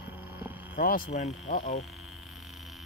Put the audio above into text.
Crosswind. Uh-oh.